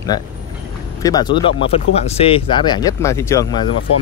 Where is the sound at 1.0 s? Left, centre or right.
Centre.